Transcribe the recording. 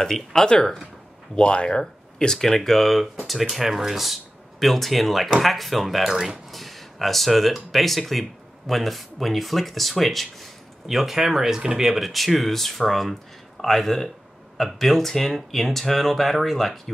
The other wire is going to go to the camera's built-in like PakFilm battery, so that basically when you flick the switch, your camera is going to be able to choose from either a built-in internal battery like you